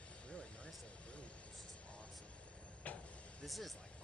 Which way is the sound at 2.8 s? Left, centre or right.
Left.